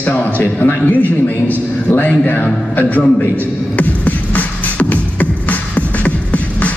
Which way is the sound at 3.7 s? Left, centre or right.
Left.